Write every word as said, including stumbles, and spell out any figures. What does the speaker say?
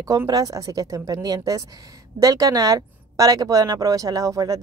Compras, así que estén pendientes del canal para que puedan aprovechar las ofertas.